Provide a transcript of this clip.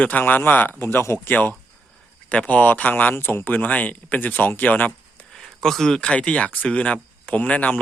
ทางร้านว่าผมจะเอา6เกลียว แต่พอทางร้านส่งปืนมาให้เป็น 12 เกลียวนะครับ ก็คือใครที่อยากซื้อนะครับ ผมแนะนำ